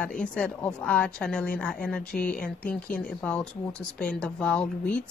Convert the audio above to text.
Instead of her channeling her energy and thinking about who to spend the vow with.